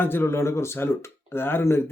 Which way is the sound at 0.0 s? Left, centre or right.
Left.